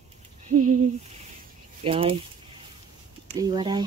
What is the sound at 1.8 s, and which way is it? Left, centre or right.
Speech, centre.